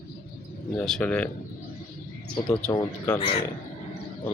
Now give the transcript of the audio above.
যে আসলে কত চমৎকার লাগে।